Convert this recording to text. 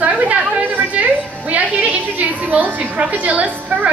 So without further ado, we are here to introduce you all to Crocodylus.